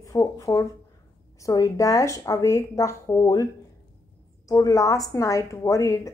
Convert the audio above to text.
For sorry, dash awake the whole for last night worried.